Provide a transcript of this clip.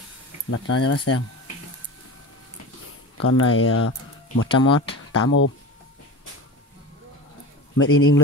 Lật ra cho bác xem. Con này 100W 8 ohm, made in England.